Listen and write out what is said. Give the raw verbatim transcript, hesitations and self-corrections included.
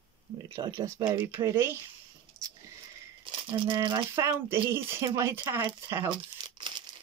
which are just very pretty. And then I found these in my dad's house.